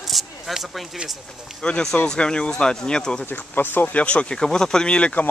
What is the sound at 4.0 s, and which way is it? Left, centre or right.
Speech, left.